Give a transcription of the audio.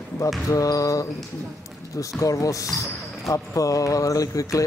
But the score was up really quickly.